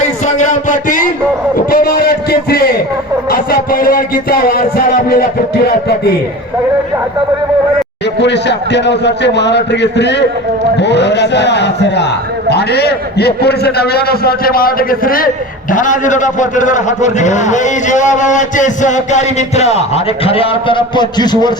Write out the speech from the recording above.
संग्राम पाटील उपमहाराष्ट्र केसरी असा पैलवानकीचा वारसा लाभलेला पृथ्वीराज पाटील. 1998 सालचे महाराष्ट्र केसरी गोरखा आणि 1999 सालचे महाराष्ट्र केसरी धनाजी दादा फडतरे, जरा हात वरती करा. दोघेही जीवाभावाचे सहकारी मित्र. आणि खऱ्या अर्थानं 25 वर्ष.